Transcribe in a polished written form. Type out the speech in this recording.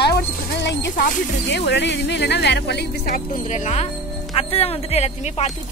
உடச்சு எல்லாம் இங்கே சாப்பிட்டுட்டு இருக்கு. ஒரு வேளை எதுவுமே இல்லைன்னா வேற கொல்லைக்கு போய் சாப்பிட்டு வந்துடலாம். அத்தை தான் வந்துட்டு எல்லாத்தையுமே பார்த்துட்டு.